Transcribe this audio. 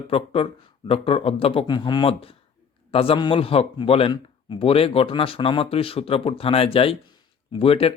Proctor doctor অধ্যাপক মোহাম্মদ তাজাম্মুল হক বলেন, ভোরে ঘটনা শোনামাত্রই সূত্রাপুর থানায় যাই। বুয়েটের।